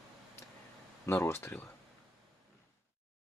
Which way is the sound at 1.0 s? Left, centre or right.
Left.